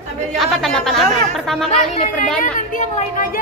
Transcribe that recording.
Apa tanggapan Abang? Pertama kali ini perdana. Nanti yang lain aja.